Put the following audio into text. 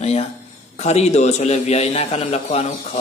અહીંયા ખરીદો છો એટલે વ્યયના ખાનામાં લખવાનું.